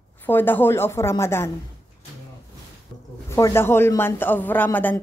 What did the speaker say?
For the whole of Ramadan. For the whole month of Ramadan.